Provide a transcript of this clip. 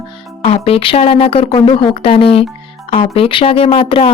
ಅಪೇಕ್ಷಾಳನ್ನ ಕರ್ಕೊಂಡು ಹೋಗ್ತಾನೆ. ಅಪೇಕ್ಷಾಗೆ ಮಾತ್ರ.